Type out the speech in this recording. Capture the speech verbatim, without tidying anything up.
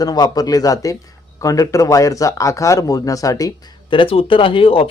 वापरले जाते कंडक्टर वायरचा आकार मोजण्यासाठी? तर याचं उत्तर आहे.